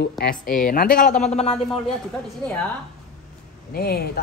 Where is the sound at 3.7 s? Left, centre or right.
Left.